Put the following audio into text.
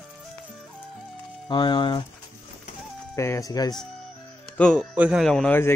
আয় আয় আয়, পেয়ে গেছি গাইজ। তো ওইখানে যাবো না গাইজ।